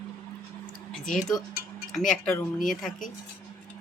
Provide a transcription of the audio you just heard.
যেহেতু আমি একটা রুম নিয়ে থাকি।